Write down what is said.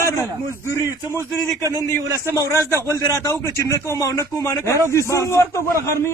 مزدوري څه مزدوري دي که نن 11مه ورځ ده، غول دې راته وکړه چې نه کوم او نه کوم نه کوم. یاره دې څوم ورته ګوره غرمې.